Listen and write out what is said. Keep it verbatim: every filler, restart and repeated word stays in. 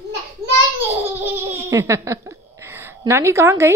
नानी। नानी कहाँ गई?